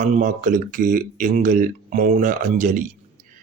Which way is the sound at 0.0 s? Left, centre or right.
Right.